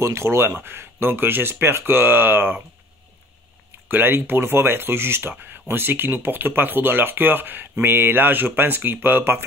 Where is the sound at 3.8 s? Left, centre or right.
Right.